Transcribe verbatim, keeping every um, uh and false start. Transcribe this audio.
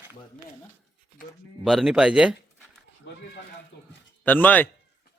बरणी पाहिजे तन्मय.